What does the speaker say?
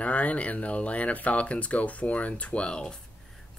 9, and the Atlanta Falcons go 4-12.